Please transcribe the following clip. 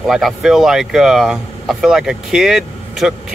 Like I feel like a kid took